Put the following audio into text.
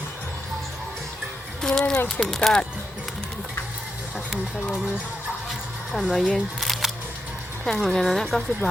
นี่เลยเนี่ยเข็มกลัด จากของไทยนี่300 เยน แพงเหมือนกันนะเนี่ย90 บาท